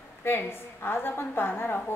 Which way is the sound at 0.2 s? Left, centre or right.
Left.